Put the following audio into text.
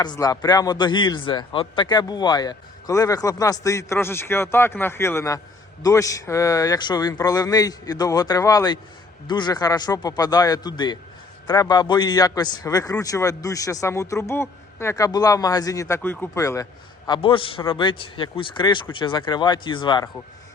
Замерзла прямо до гільзи. От таке буває. Коли вихлопна стоїть трошечки отак нахилена, дощ, якщо він проливний і довготривалий, дуже хорошо попадає туди. Треба або її якось викручувати дужче саму трубу, ну, яка була в магазині, таку й купили. Або ж робити якусь кришку чи закривати її зверху.